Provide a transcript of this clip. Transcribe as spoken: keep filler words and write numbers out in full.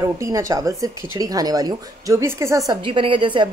रोटी ना चावल, सिर्फ खिचड़ी खाने वाली हूँ। जो भी इसके साथ सब्जी बनेगा, जैसे अभी।